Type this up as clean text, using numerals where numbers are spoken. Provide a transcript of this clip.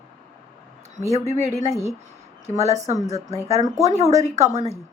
मी एवढी वेडी नाही की मला समजत नाही, कारण कोण एवढं रिकामं नाही.